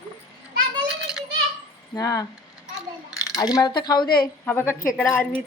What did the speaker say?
हां, आधी मला तर खाऊ दे. हा बघा खेकडा आरवी.